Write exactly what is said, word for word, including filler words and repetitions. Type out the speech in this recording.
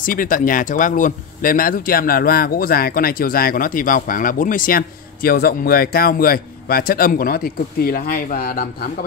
Ship đến tận nhà cho các bác luôn. Lên mã giúp cho em là loa gỗ dài, con này chiều dài của nó thì vào khoảng là bốn mươi xăng ti mét, chiều rộng mười, cao mười và chất âm của nó thì cực kỳ là hay và đằm thắm các bác.